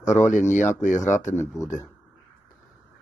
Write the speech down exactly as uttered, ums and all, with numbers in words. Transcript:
Ролі ніякої грати не буде.